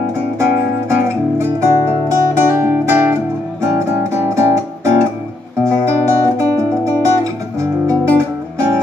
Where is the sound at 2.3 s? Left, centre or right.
Right.